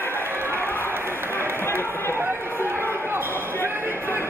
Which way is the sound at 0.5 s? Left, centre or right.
Left.